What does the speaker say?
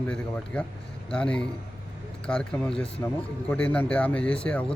లేదు కాబట్టి దాని కార్యక్రమం చేస్తున్నాము. ఇంకోటి ఏంటంటే ఆమె చేసే.